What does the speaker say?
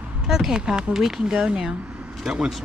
Okay, Papa, we can go now. That one's.